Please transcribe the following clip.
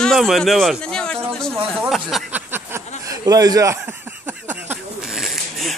Mı ne var? Ne varsa dışında. Ulan iyice.